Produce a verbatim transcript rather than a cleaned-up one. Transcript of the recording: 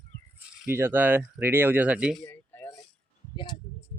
Pitch आता ready आहे उद्यासाठी.